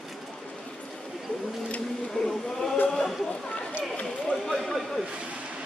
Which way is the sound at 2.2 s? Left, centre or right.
Left.